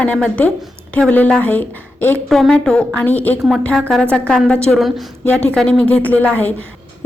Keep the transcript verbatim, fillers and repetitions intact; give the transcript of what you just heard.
पाण्यामध्ये ठेवलेला आहे. एक टोमॅटो आणि एक मोठ्या आकाराचा कांदा चिरून या ठिकाणी मी घेतलेला आहे.